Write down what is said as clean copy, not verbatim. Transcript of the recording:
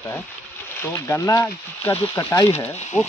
है। तो गन्ना का जो कटाई है वो।